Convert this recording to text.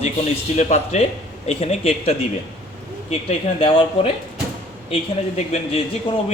যে কোনো স্টিলের পাত্রে এখানে কেকটা দিবেন। কেকটা এখানে দেওয়ার পরে এইখানে যে দেখবেন যে যে কোনো।